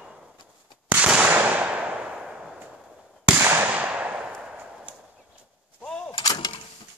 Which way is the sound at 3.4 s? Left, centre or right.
Right.